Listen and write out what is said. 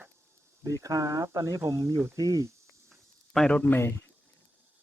ดีครับ ตอนนี้ผมอยู่ที่ ป้ายรถเมล์